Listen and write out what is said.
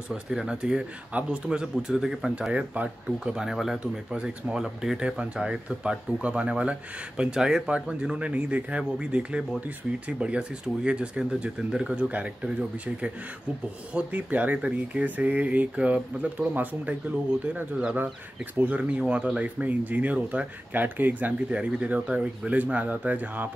स्वस्थ ही रहना चाहिए। आप दोस्तों मेरे से पूछ रहे थे कि पंचायत पार्ट 2 कब आने वाला है, तो मेरे पास एक स्मॉल अपडेट है। पंचायत पार्ट 2 कब आने वाला है। पंचायत पार्ट 1 जिन्होंने नहीं देखा है वो भी देख ले। बहुत ही स्वीट सी बढ़िया सी स्टोरी है जिसके अंदर जितेंद्र का जो कैरेक्टर है, जो अभिषेक है, वो बहुत ही प्यारे तरीके से एक मतलब थोड़ा मासूम टाइप के लोग होते हैं ना, जो ज़्यादा एक्सपोजर नहीं हुआ था लाइफ में, इंजीनियर होता है, कैट के एग्जाम की तैयारी भी दे रहा होता है, एक विलेज में आ जाता है जहाँ।